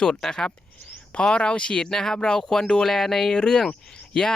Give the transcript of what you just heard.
สุดนะครับ พอเราฉีดนะครับ เราควรดูแลในเรื่องหญ้า